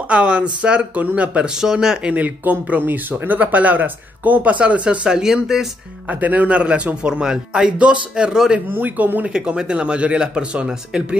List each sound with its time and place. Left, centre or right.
0.1 s speech: right
1.6 s speech: centre
2.0 s speech: right; by 5.7 s centre
6.0 s speech: right
6.5 s speech: right
8.7 s speech: right
9.3 s speech: right